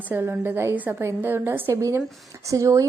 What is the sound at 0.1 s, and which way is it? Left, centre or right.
Speech, right.